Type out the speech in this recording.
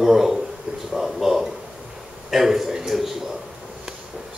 World, it's about love. Everything is love.